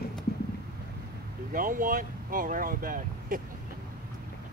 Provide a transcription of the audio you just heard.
You're going one. Oh, right on the back.